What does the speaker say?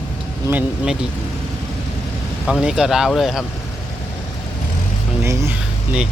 ไม่ดี ฝั่งนี้ก็ร้าวเลยครับ ฝั่งนี้นี่